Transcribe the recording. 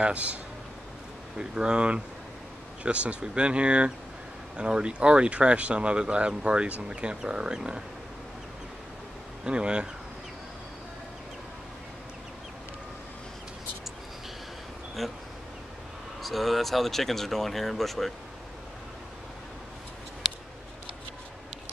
We've grown just since we've been here, and already trashed some of it by having parties in the campfire ring there. Anyway. Yep. So that's how the chickens are doing here in Bushwick.